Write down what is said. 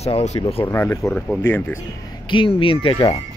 Y los jornales correspondientes. ¿Quién miente acá?